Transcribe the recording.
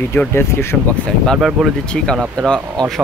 ভিডিওর ডেসক্রিপশন বক্সে। আমি বারবার বলে দিচ্ছি, কারণ আপনারা